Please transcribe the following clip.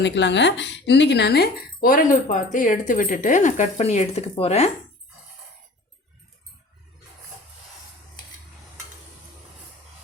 பண்ணிக்கலாங்க. இன்றைக்கி நான் ஓரங்கள் பார்த்து எடுத்து விட்டுட்டு நான் கட் பண்ணி எடுத்துக்க போகிறேன்.